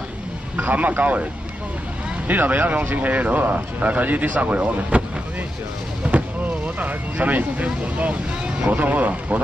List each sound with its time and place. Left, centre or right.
0.6 s speech: right
2.2 s speech: right
6.0 s speech: right